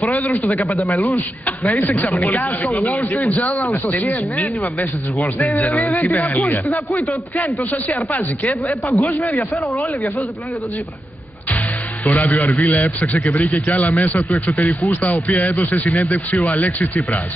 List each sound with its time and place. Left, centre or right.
0.0 s speech: left
2.3 s speech: left
8.6 s speech: left
9.0 s speech: left
12.0 s speech: left